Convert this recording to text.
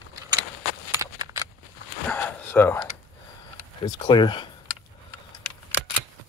So it's clear.